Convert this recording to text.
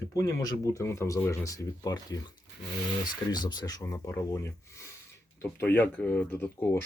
Типоні може бути, ну там в залежності від партії, скоріш за все, що на поролоні. Тобто, як додаткова.